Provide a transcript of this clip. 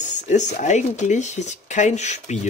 Es ist eigentlich kein Spiel.